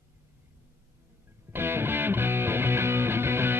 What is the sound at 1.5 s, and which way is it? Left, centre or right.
Music, right.